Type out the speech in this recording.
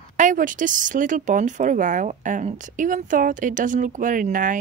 I watched this little pond for a while and even thought it doesn't look very nice.